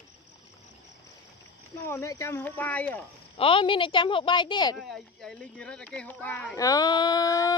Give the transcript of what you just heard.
ណអ្នកចាំហូបបាយ។ អូមានអ្នកចាំហូបបាយទៀត ហើយលីងរិទ្ធគេហូបបាយ។ អូ។